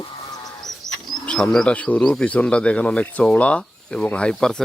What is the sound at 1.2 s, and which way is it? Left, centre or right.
Speech, centre.